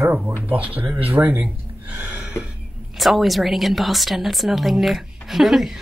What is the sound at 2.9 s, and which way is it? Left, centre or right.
A woman's voice, centre.